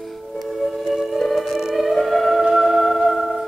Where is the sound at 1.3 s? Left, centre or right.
Centre.